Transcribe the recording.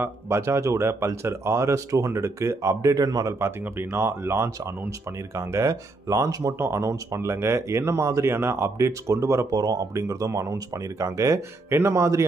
பஜாஜோட Pulsar RS 200க்கு updated model பார்த்தீங்க அப்படின்னா launch announce பண்ணியிருக்காங்க. லான்ச் மட்டும் அனௌன்ஸ் பண்ணலங்க, என்ன மாதிரியான அப்டேட்ஸ் கொண்டு வர போகிறோம் அப்படிங்கிறதும் அனௌன்ஸ் பண்ணியிருக்காங்க. என்ன மாதிரி